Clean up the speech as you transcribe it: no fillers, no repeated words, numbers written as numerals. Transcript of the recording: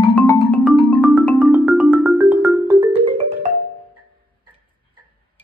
(no speech)